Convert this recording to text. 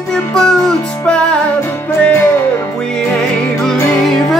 Your boots by the bed, we ain't leaving.